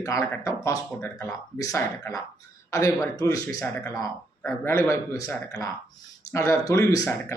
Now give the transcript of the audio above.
காலகட்டம் பாஸ்போர்ட் எடுக்கலாம், விசா எடுக்கலாம். அதே மாதிரி டூரிஸ்ட் விசா எடுக்கலாம், வேலைவாய்ப்பு விசா எடுக்கலாம், அதாவது தொழில் விசா எடுக்கலாம்.